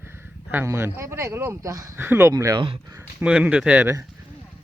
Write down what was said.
ทางเมิน ไปบ่ได้ก็ล่มตัว ล่มแล้วเมินแท้ๆเลย